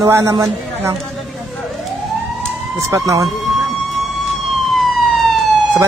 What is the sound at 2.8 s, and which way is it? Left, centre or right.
Speech, right.